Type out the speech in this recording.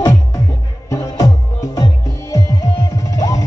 (no speech)